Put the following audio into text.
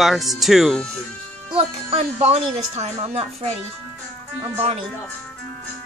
Roblox 2. Look, I'm Bonnie this time. I'm not Freddy. I'm Bonnie.